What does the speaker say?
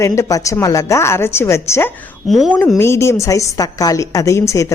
2 பச்சை மிளகாய், அரைச்சி வச்ச 3 மீடியம் சைஸ் தக்காளி அதையும் சேர்த்து.